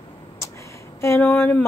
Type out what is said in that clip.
And on